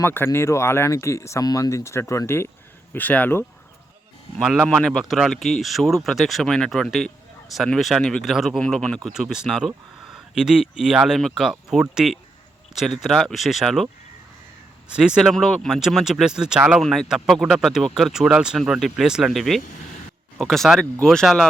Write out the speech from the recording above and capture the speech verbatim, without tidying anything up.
కన్నీరు ఆలయానికి సంబంధించినటువంటి విషయాలు. మల్లమ్మ అనే భక్తురాలికి శివుడు ప్రత్యక్షమైనటువంటి సన్నివేశాన్ని విగ్రహ రూపంలో మనకు చూపిస్తున్నారు. ఇది ఈ ఆలయం యొక్క పూర్తి చరిత్ర విశేషాలు. శ్రీశైలంలో మంచి మంచి ప్లేసులు చాలా ఉన్నాయి. తప్పకుండా ప్రతి ఒక్కరు చూడాల్సినటువంటి ప్లేసులు అండి ఇవి. ఒకసారి గోశాల.